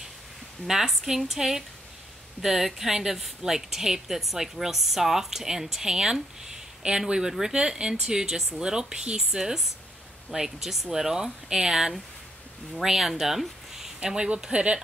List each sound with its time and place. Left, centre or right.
0.7 s a woman's voice: centre
14.0 s speech: centre